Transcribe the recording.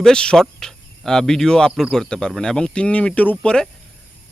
Short video upload করতে পারবেন এবং 3 মিনিটের উপরে।